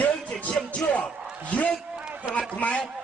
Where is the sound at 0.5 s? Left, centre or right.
Centre.